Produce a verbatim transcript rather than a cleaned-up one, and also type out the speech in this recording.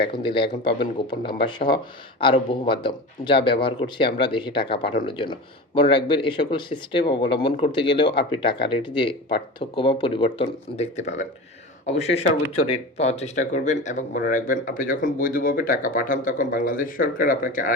এখন দিলে এখন পাবেন গোপন নাম্বার সহ আরও বহু মাধ্যম যা ব্যবহার করছি আমরা দেশে টাকা পাঠানোর জন্য। মনে রাখবেন, এ সকল সিস্টেম অবলম্বন করতে গেলেও আপনি টাকা রেট যে পার্থক্য বা পরিবর্তন দেখতে পাবেন। অবশ্যই সর্বোচ্চ রেট পাওয়ার চেষ্টা করবেন এবং মনে রাখবেন, আপনি যখন বৈধভাবে টাকা পাঠান তখন বাংলাদেশ সরকার আপনাকে।